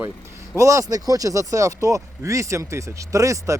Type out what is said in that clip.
Власник хоче за це авто 8300.